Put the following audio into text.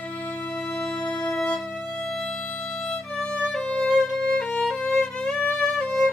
(no speech)